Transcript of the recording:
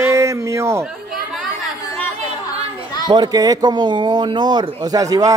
Premio. Porque es como un honor. O sea, si vas